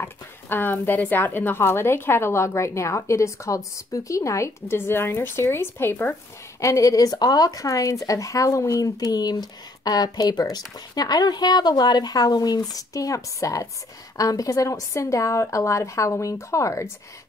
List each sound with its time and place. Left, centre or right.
0.0 s speech: left
6.6 s speech: left